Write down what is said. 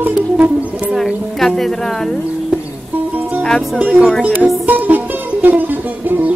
It's our catedral. It's absolutely gorgeous.